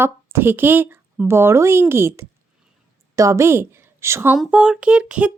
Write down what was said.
থেকে বড় ইঙ্গিত। তবে সম্পর্কের ক্ষেত্রে।